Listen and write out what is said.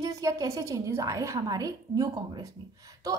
या कैसे चेंजेस आए हमारे न्यू कांग्रेस में। तो।